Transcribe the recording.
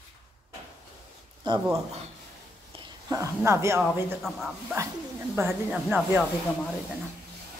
Ev navê avê de behdilînim behdilînim navê avê gemarê de.